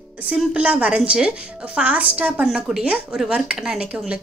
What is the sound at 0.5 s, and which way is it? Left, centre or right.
A woman's voice, centre.